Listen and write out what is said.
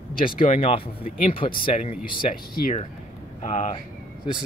Just going off of the input setting that you set here. This